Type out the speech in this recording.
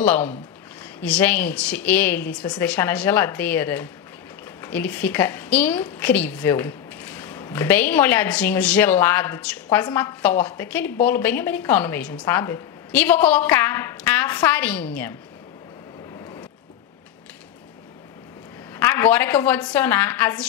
E, gente, ele, se você deixar na geladeira, ele fica incrível. Bem molhadinho, gelado, tipo quase uma torta. Aquele bolo bem americano mesmo, sabe? E vou colocar a farinha. Agora que eu vou adicionar as